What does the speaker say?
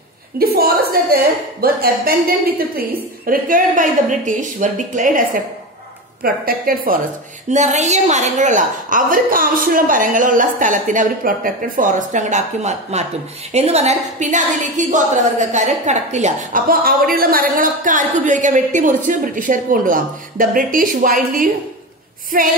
The forests that were abundant with the trees required by the British were declared as a protected forest. നിറയെ മരങ്ങളുള്ള, അവർക്ക് ആവശ്യമുള്ള മരങ്ങളുള്ള സ്ഥലത്തിന് അവർ protected forest അങ്ങോട്ട് ആക്കി മാറ്റും. എന്ന് പറഞ്ഞാൽ പിന്നെ അതിലേക്ക് ഈ ഗോത്രവർഗ്ഗക്കാരെ കടക്കില്ല. അപ്പോൾ അവിടെയുള്ള മരങ്ങളൊക്കെ ആർക്കും ഉപയോഗിക്കാം? വെട്ടിമുറിച്ച് ബ്രിട്ടീഷുകാർക്ക് കൊണ്ടുപോകാം. The British widely fell.